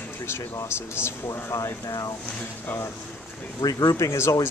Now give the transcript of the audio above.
Three straight losses, 4-5 now. Regrouping is always